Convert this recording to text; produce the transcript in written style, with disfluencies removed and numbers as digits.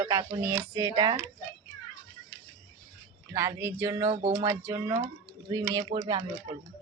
কাকু নিয়ে এসছে এটা নাতনির জন্য, বৌমার জন্য, দুই মেয়ে পড়বে, আমিও পড়বো।